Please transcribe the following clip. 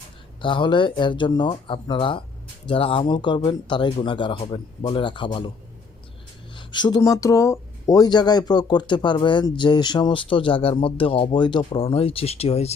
তাহলে এর জন্য আপনারা যারা আমল করবেন তারাই গুনাহগার হবেন, বলে রাখা ভালো। শুধুমাত্র ওই জায়গায় প্রয়োগ করতে পারবেন যে সমস্ত জায়গার মধ্যে অবৈধ প্রণয় সৃষ্টি হয়েছে।